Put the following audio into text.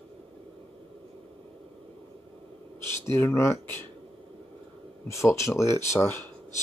Steering rack. Unfortunately it's a